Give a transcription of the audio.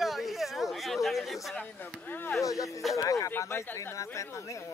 Vai acabar nós três, não acerta nenhum.